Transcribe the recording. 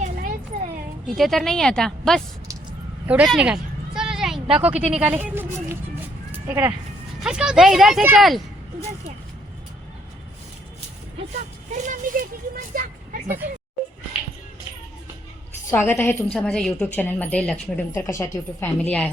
इथे तर नाही आहे आता. बस एवढंच निघाले. चलो जाएंगे. दाखव किती निघाले इकडे. ए, इधर से चल. उधर से. हल्का, तेरी मम्मी देखेगी, मत जा. स्वागत आहे तुमचं माझ्या यूट्यूब चॅनलमध्ये, लक्ष्मी डुम. तर कशात यूट्यूब फॅमिली आहे.